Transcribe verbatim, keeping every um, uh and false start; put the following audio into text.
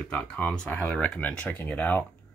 dot com, so I highly recommend checking it out.